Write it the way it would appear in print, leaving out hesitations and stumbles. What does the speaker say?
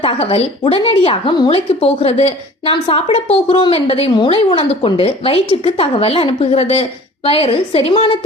தகவல் உடனடியாக மூளைக்கு போகிறது. நாம் சாப்பிடப் போகிறோம் என்பதை மூளை உணர்ந்து கொண்டு வயிற்றுக்கு தகவல் அனுப்புகிறது. வயிறு செரிமானத்திற்கு